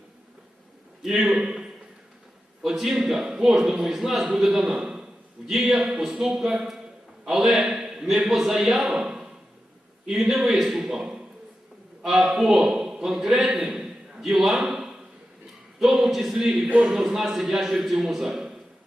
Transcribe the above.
І оцінка кожному із нас буде дана в діях, поступках, але не по заявам і не виступам, а по конкретним ділам, в тому числі і кожного з нас, сидящих в цьому залі.